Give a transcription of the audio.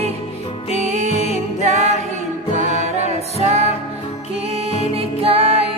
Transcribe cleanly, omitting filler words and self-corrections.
Dahil para sa akin ika'y.